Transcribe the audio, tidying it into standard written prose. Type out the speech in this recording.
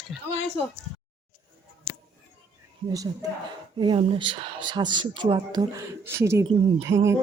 এই আমরা 774 সিঁড়ি ভেঙে।